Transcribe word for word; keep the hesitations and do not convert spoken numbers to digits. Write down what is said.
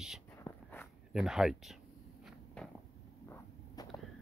In height.